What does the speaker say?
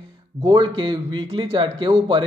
Gold के weekly chart के ऊपर।